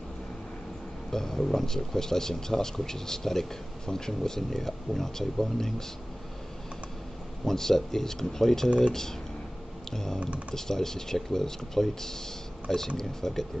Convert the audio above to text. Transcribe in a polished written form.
Runs the request async task, which is a static function within the WinRT bindings. Once that is completed, the status is checked whether it's complete. Async info, get the